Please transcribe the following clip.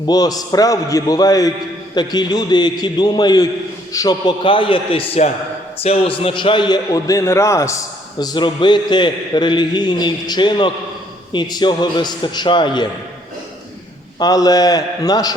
Бо справді бувають такі люди, які думають, що покаятися – це означає один раз зробити релігійний вчинок, і цього вистачає. Але наша